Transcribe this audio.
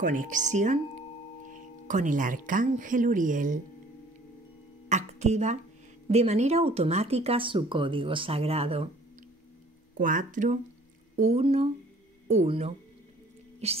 Conexión con el Arcángel Uriel. Activa de manera automática su código sagrado 411. Es